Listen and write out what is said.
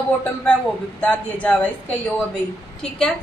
Bottom पे वो भी बता दिया जावा इसका यो है भाई, ठीक है।